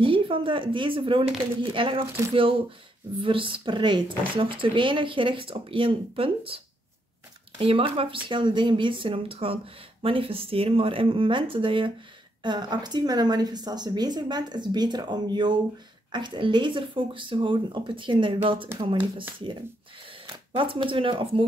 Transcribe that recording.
Van deze vrouwelijke energie eigenlijk nog te veel verspreid is. Nog te weinig gericht op één punt. En je mag met verschillende dingen bezig zijn om te gaan manifesteren. Maar in het moment dat je actief met een manifestatie bezig bent, is het beter om jou echt een laserfocus te houden op hetgeen dat je wilt gaan manifesteren. Wat moeten we nou, of mogen